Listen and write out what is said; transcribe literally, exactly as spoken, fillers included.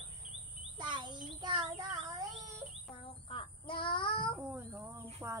Ôi, hôm qua.